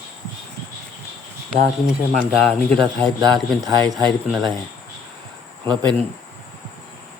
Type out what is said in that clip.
ดาที่ไม่ใช่มารดา นี่คือดาไทยดาที่เป็นไทยไทยที่เป็นอะไร เราเป็น